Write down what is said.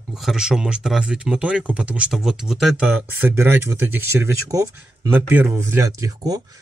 Хорошо может развить моторику, потому что вот это собирать вот этих червячков на первый взгляд легко.